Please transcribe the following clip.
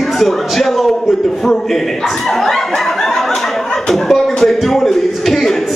Pizza Jello with the fruit in it. The fuck is they doing to these kids?